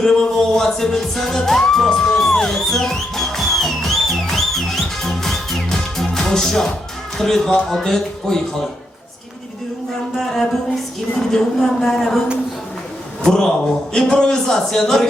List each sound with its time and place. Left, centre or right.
0.0 s music: centre
7.2 s speech: centre
10.2 s music: centre
11.2 s speech: centre
13.2 s speech: centre